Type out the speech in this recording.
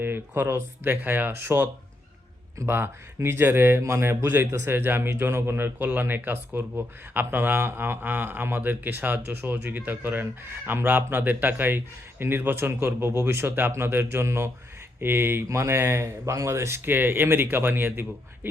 খরচ দেখায়া সৎ বা নিজেরে মানে বুঝাইতেছে যে আমি জনগণের কল্যাণে কাজ করব, আপনারা আমাদেরকে সাহায্য সহযোগিতা করেন, আমরা আপনাদের টাকায় নির্বাচন করব, ভবিষ্যতে আপনাদের জন্য এই মানে বাংলাদেশকে আমেরিকা বানিয়ে দিব।